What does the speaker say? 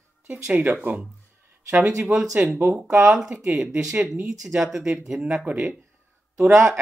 ঠিক সেই রকম স্বামীজি বলছেন, বহুকাল থেকে দেশের নীচ জাতেদের ঘেন্না করে তোরা।